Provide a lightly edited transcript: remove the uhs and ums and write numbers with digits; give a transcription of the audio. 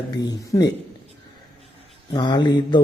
ဒီ2 5 4 3။